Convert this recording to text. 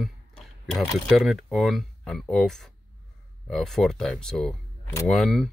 You have to turn it on and off 4 times. So 1.